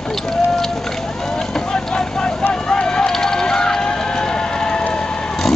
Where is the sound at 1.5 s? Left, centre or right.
Centre.